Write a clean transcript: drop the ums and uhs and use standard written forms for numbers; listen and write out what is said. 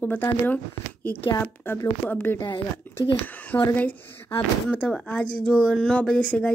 बता दे रहा हूँ कि क्या आप लोग को अपडेट आएगा, ठीक है। और गाइस आप मतलब आज जो 9 बजे से गाइस।